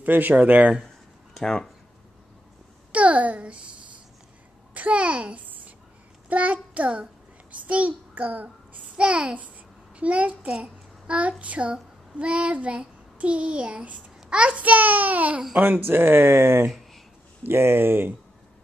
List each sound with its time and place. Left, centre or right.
0.0 s speech: right
1.3 s speech: centre
2.9 s a child's voice: right
4.7 s a child's voice: right
14.6 s speech: right
15.8 s speech: right